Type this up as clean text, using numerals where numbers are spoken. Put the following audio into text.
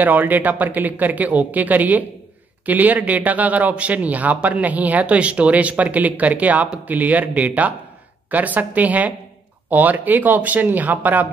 All data पर click करके okay करिए। क्लियर डेटा का अगर ऑप्शन यहाँ पर नहीं है तो स्टोरेज पर क्लिक करके आप क्लियर डेटा कर सकते हैं। और एक ऑप्शन यहाँ पर आप